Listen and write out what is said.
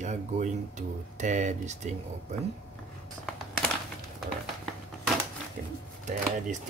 We are going to tear this thing open. Alright, you can tear this